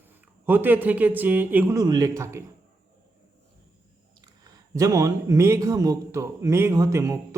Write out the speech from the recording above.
হতে, থেকে, চেয়ে এগুলোর উল্লেখ থাকে। যেমন মেঘ মুক্ত, মেঘ হতে মুক্ত।